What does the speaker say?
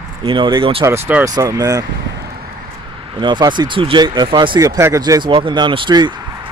You know, they gonna try to start something, man. You know, if I see a pack of Jakes walking down the street,